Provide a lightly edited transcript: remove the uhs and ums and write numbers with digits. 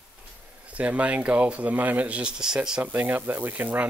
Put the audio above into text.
So our main goal for the moment is just to set something up that we can run